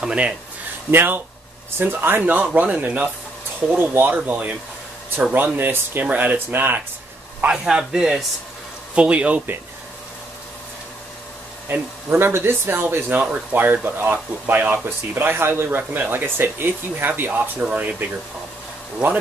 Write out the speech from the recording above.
Coming in. Now, since I'm not running enough total water volume to run this skimmer at its max, I have this fully open. And remember, this valve is not required by AquaSea, but I highly recommend it. Like I said, if you have the option of running a bigger pump, run a